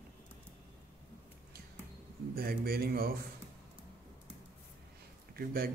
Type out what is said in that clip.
Back bearing of back.